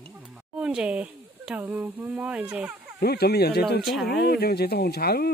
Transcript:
Ntses raug mob mob ntses. Cov me nyuam ntses tuaj coob, cov ntses tuaj haus ntshav.